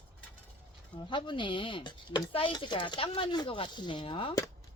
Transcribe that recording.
화분에 사이즈가 딱 맞는 것 같으네요.